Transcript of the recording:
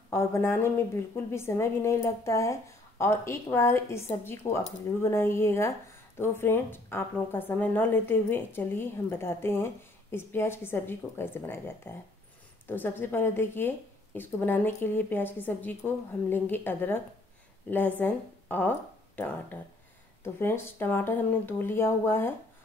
और बनाने में बिल्कुल भी समय भी नहीं लगता है। और एक बार इस सब्जी को आप ज़रूर बनाइएगा। तो फ्रेंड्स, आप लोगों का समय न लेते हुए चलिए हम बताते हैं इस प्याज की सब्ज़ी को कैसे बनाया जाता है। तो सबसे पहले देखिए, इसको बनाने के लिए प्याज की सब्ज़ी को हम लेंगे अदरक, लहसुन और टमाटर। तो फ्रेंड्स, टमाटर हमने धो लिया हुआ है।